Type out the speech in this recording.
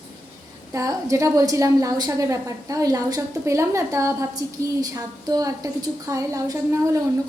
তা যেটা বলছিলাম লাউ শাকের ব্যাপারটা, ওই লাউ শাক তো পেলাম না, তা ভাবছি কি শাক তো একটা কিছু খায়, লাউ শাক না হলে অন্য।